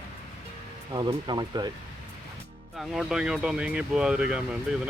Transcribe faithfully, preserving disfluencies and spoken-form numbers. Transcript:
അതും കണക്റ്റായി. അങ്ങോട്ടോ ഇങ്ങോട്ടോ നീങ്ങി പോകാതിരിക്കാൻ വേണ്ടി ഇതിനെ.